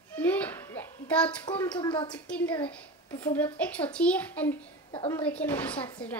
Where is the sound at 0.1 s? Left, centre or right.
Centre.